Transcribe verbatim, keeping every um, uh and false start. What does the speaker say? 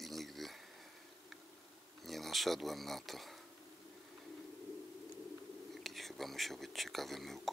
I nigdy nie naszedłem na to. Jakiś chyba musiał być ciekawy myłko.